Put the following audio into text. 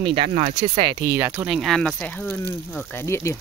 Mình đã nói chia sẻ thì là thôn Anh An nó sẽ hơn ở cái địa điểm.